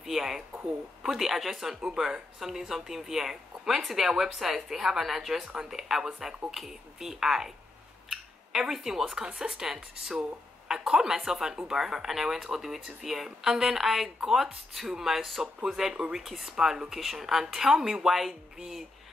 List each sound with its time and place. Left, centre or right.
0.0 s a sound: centre
1.1 s speech: centre
9.2 s speech: right
9.5 s speech: centre